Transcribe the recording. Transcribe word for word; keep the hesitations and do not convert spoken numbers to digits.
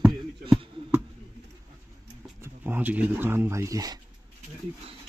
तो पहुंच गए दुकान भाई के।